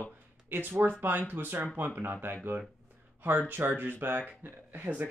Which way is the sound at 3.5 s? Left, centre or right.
Right.